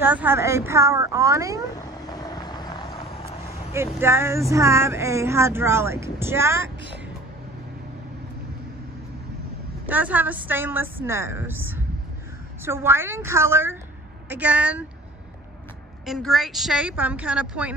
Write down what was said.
Does have a power awning. It does have a hydraulic jack. Does have a stainless nose. So white in color, again, in great shape. I'm kind of pointing